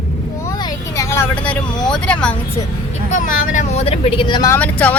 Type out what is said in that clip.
പോകുന്ന വഴിക്ക് ഞങ്ങൾ അവിടെ നിന്ന് ഒരു മോതിരം വാങ്ങിച്ച്. ഇപ്പൊ മാമനെ മോതിരം പിടിക്കുന്നില്ല. മാമന് ചുമ.